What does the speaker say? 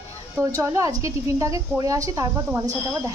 তো চলো আজকে টিফিনটাকে করে আসি, তারপর তোমাদের সাথে আবার দেখা।